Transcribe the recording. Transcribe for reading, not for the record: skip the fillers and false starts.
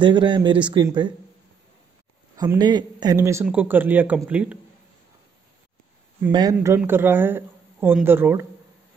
देख रहे हैं मेरी स्क्रीन पे हमने एनिमेशन को कर लिया complete. Man run कर रहा है on the road.